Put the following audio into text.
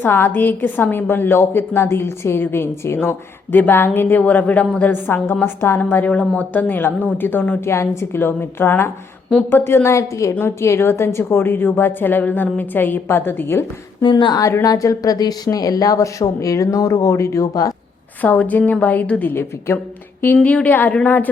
സാദിയയ്ക്ക് സമീപം ലോഹിത് നദിയിൽ ചേരുകയും ചെയ്യുന്നു. ദിബാങ്ങിന്റെ ഉറവിടം മുതൽ സംഗമസ്ഥാനം വരെയുള്ള മൊത്തം നീളം 195 കിലോമീറ്ററാണ്. 31,875 കോടി രൂപ ചെലവിൽ നിർമ്മിച്ച ഈ പദ്ധതിയിൽ നിന്ന് അരുണാചൽ പ്രദേശിന് എല്ലാ വർഷവും 700 കോടി രൂപ സൗജന്യ വൈദ്യുതി ലഭിക്കും. ഇന്ത്യയുടെ അരുണാചൽ